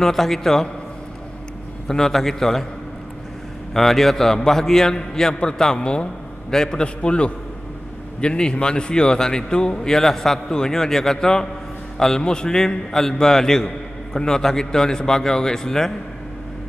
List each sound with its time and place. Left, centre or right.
0.0 s a man's voice: centre
1.9 s a man's voice: centre
3.7 s a man's voice: centre